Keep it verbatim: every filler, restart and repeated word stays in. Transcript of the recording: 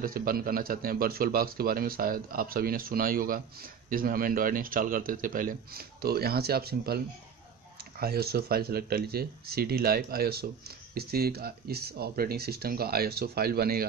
से बर्न करना चाहते हैं। वर्चुअल बॉक्स के बारे में शायद आप सभी ने सुना ही होगा, जिसमें हम एंड्रॉयड इंस्टॉल करते थे पहले। तो यहाँ से आप simple I S O file select कर लीजिए, C D live I S O. इसी इस ऑपरेटिंग सिस्टम का I S O file बनेगा।